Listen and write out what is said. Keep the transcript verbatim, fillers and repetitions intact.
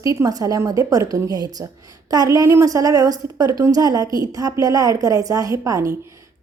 मसाल्यामध्ये परतून घ्यायचं. कारले आणि मसाला व्यवस्थित परतून झाला की इथं आपल्याला ॲड करायचं आहे पाणी.